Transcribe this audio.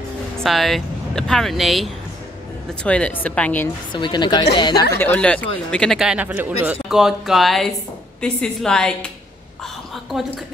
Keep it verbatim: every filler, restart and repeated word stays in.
So apparently the toilets are banging, so we're gonna go there and have a little look. We're gonna go and have a little look. God, guys, this is like, oh my God, look at